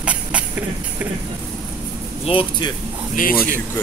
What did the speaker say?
Локти, плечи.